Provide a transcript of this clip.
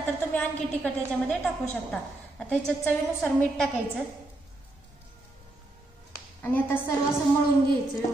तर तुम्ही आणखी तिखट याच्यामध्ये टाकू शकता. आता ह्याच्यात चवीनुसार मीठ टाकायचं आणि आता सर्व असं मळून घ्यायचं.